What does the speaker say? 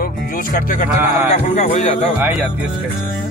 Use करते करते ना हल्का फुल्का हो ही जाता है, आ ही जाती है स्क्रैचेस।